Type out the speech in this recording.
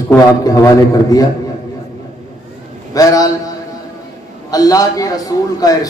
को आपके हवाले कर दिया। बहरहाल अल्लाह के रसूल का।